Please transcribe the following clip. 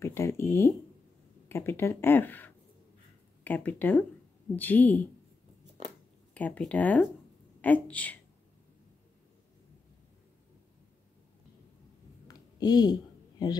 Capital E, capital F, capital G, capital H, A.